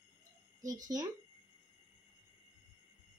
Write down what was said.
देखिए।